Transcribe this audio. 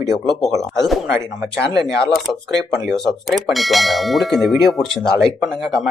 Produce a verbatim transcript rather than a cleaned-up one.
வீடியோக்குள்ள போகலாம். அதுக்கு முன்னாடி நம்ம சேனலை யாரெல்லாம் சப்ஸ்கிரைப் பண்ணலையோ சப்ஸ்கிரைப் பண்ணிக்கோங்க. உங்களுக்கு இந்த வீடியோ பிடிச்சிருந்தா லைக் பண்ணுங்க, கமெண்ட்.